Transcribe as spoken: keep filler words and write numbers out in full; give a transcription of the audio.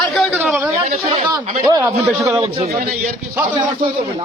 ওই, আপনি বেশি কথা বলছেন।